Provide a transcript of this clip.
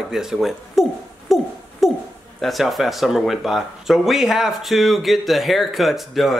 Like this, it went boom, boom, boom. That's how fast summer went by. So we have to get the haircuts done.